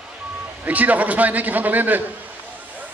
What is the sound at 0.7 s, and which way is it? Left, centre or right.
A man's voice, right.